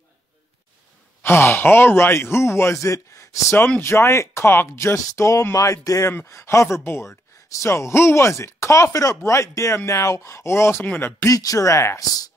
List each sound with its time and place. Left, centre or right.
1.2 s speech: left
11.3 s speech: left